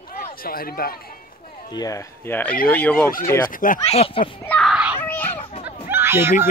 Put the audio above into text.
Start heading back. Yeah. You're walked here. Yeah, we.